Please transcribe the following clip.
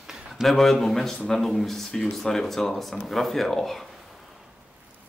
Најубавиот момент што најмногу ми се свиѓа уствари во целава сценографија е ова.